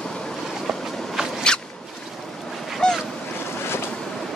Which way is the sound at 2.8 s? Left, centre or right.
Centre.